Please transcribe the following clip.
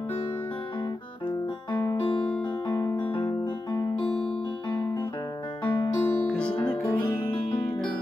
'Cause in the green.